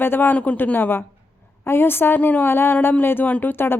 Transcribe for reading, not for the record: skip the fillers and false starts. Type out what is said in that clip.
వెధవా అనుకుంటున్నావా? అయ్యో సార్, నేను అలా అనడం లేదు అంటూ.